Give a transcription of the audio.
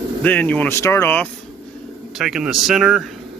Then you want to start off taking the center